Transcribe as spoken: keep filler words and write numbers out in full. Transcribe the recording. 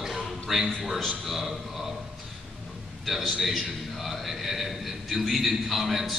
Rainforest uh, uh, devastation, uh, and, and deleted comments.